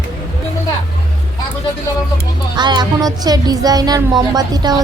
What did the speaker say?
আর এখন হচ্ছে ডিজাইনার মোমবাতিটা।